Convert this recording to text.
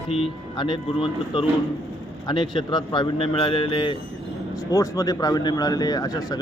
अनेक गुणवंत तरुण, अनेक क्षेत्रात प्रावीण्य मिळालेले, स्पोर्ट्समध्ये प्रावीण्य मिळालेले अशा सगळ्या.